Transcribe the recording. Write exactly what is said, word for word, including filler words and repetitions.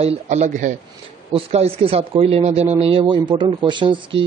अलग है, उसका इसके साथ कोई लेना देना नहीं है। वो इंपॉर्टेंट क्वेश्चंस की।